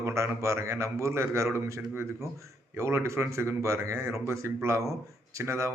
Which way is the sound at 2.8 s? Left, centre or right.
Right.